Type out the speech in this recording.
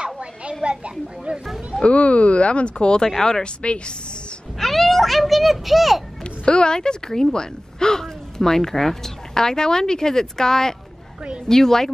That one. I love that one. Ooh, that one's cool. It's like outer space. I don't know what I'm going to pick. Ooh, I like this green one. Minecraft. I like that one because it's got green. You like